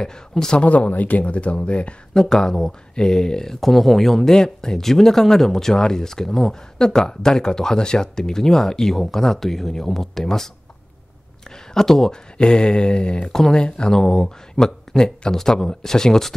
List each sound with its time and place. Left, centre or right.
0.6 s speech: left
0.9 s speech: left
2.1 s speech: left
3.6 s speech: centre
4.3 s speech: left
11.7 s speech: centre
12.1 s speech: left
13.3 s speech: centre
13.6 s speech: left
13.9 s speech: centre